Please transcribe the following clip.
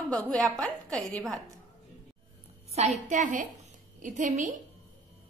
बघूया आपण कैरी भात. साहित्य आहे, इथे मी